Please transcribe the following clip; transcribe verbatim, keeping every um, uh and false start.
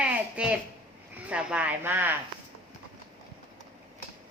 เจ็ด สบายมาก